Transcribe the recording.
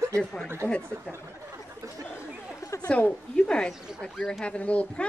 You're fine. Go ahead, sit down. So you guys look like you're having a little problem.